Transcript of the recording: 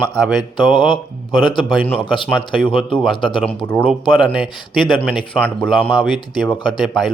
આવે તો ભરતભાઈનું અકસ્માત થયું હતું વાંસદા ધરમપુર રોડ ઉપર અને તે દરમિયાન 108 બોલાવવામાં આવી હતી. તે વખતે પાયલોટ.